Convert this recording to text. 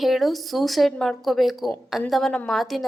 ಹೇಳು, ಸೂಸೈಡ್ ಮಾಡ್ಕೋಬೇಕು ಅಂದವನ ಮಾತಿನಲ್ಲಿ.